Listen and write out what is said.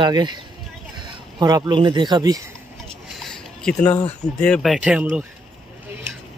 आगे और आप लोग ने देखा भी कितना देर बैठे हम लोग।